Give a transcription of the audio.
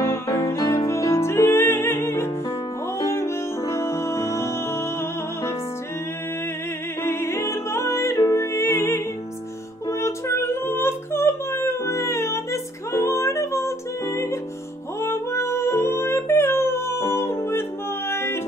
Carnival day, or will love stay in my dreams? Will true love come my way on this carnival day, or will I be alone with my